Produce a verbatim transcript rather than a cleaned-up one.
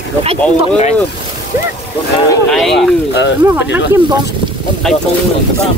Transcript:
Bông. Cái. Ờ. Mua hỏng cái chiêm bông. Cái bông.